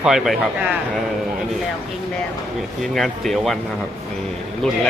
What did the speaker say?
ค่อยไปครับ จ้า เออนี่ แล้วเก่งแล้ว นี่ทีมงานเจ๋วันนะครับนี่รุ่นแรก